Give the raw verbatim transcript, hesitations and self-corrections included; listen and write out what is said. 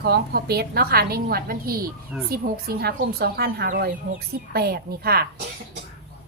ของพ่อเป็ดเนาะค่ะในงวดวันที่ สิบหก สิงหาคม สองพันห้าร้อยหกสิบแปด นี่ค่ะ